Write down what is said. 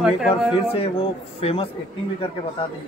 एक बार फिर से वो फेमस एक्टिंग भी करके बता दीजिए।